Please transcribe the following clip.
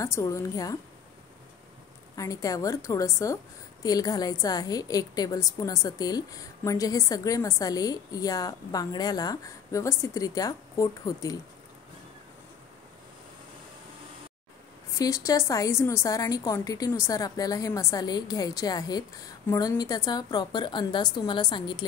चोळून घ्या आणि त्यावर थोडंसं तेल घालायचं आहे, 1 टेबलस्पून असं तेल, म्हणजे हे सगळे मसाले या बांगड्याला व्यवस्थितरित्या कोट होतील. फिशच्या साईजनुसार आणि क्वांटिटीनुसार आपल्याला हे मसाले घ्यायचे आहेत, म्हणून मी त्याचा प्रॉपर अंदाज तुम्हाला सांगितले.